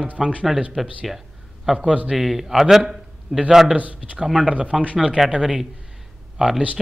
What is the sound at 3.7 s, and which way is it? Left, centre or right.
Speech, right.